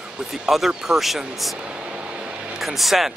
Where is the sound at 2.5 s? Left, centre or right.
Centre.